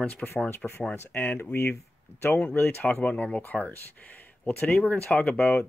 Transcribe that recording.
Performance, performance, and we don't really talk about normal cars. Well, today we're going to talk about